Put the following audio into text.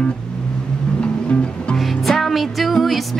Tell me, do you speak?